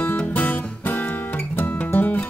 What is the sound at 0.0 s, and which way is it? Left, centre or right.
Music, left.